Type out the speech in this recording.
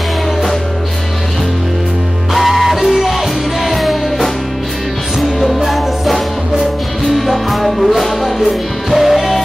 I'm.